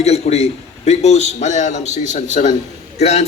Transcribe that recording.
ഒരിക്കൽ കൂടി Bigg Boss Malayalam season 7 grand.